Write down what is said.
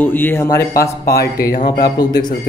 तो ये हमारे पास पार्ट है, यहाँ पर आप लोग देख सकते।